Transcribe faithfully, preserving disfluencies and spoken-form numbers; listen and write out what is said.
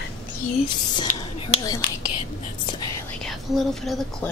These, I really like it. That's I like have a little bit of the glitter.